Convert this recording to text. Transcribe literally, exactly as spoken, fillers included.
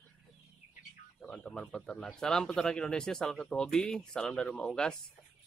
Teman-teman peternak. Salam peternak Indonesia, salam satu hobi, salam dari Rumah Unggas.